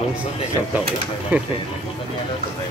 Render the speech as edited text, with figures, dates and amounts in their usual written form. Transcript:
Mantap.